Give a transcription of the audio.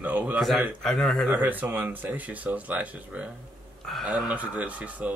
No, I've never heard of her. I heard someone say she sells lashes, bro. I don't know if she did. She sells.